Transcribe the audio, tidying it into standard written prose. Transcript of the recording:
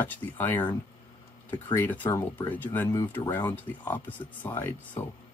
The iron to create a thermal bridge and then moved around to the opposite side. So